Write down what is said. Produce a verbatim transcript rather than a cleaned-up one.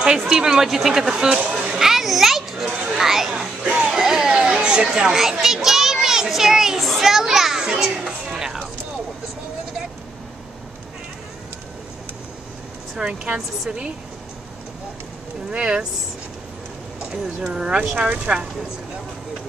Hey, Steven, what'd you think of the food? I like it. I, uh, Sit down. They gave me cherry soda. No. So we're in Kansas City, and this is rush hour traffic.